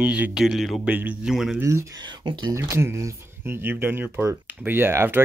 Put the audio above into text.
He's a good little baby. You want to leave? Okay, you can leave. You've done your part. But yeah, after I